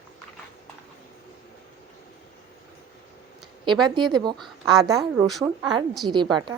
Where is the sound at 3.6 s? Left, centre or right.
Centre.